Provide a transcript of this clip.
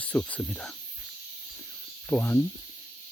수 없습니다. 또한.